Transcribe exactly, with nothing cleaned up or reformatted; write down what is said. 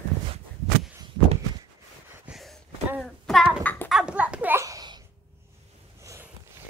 Uh,